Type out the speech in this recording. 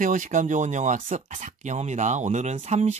식감 좋은 영어학습 아삭 영어입니다. 오늘은 30.